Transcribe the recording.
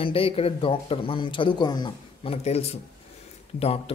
అంటే ఇక్కడ డాక్టర్, మనం చదువుకొని ఉన్నాం, మనకు తెలుసు డాక్టర్.